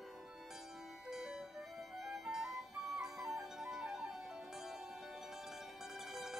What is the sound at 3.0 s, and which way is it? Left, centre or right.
Music, centre.